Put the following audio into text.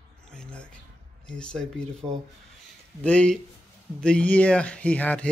I mean, look, he's so beautiful. The year he had